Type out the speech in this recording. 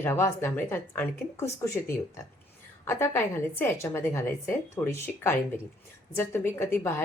रवा असल्यामुळे त्यात आणखीन खुसखुशीतही होतात. आता काय घालायचं याच्यामध्ये? घालायचं आहे थोडीशी काळी मिरी. जर तुम्ही कधी बाहेर